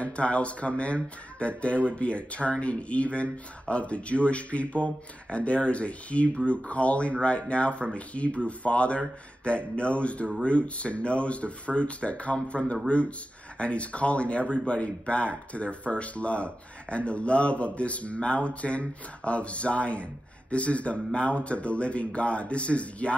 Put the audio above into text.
Gentiles come in, that there would be a turning even of the Jewish people. And there is a Hebrew calling right now from a Hebrew father that knows the roots and knows the fruits that come from the roots. And he's calling everybody back to their first love and the love of this mountain of Zion. This is the mount of the living God. This is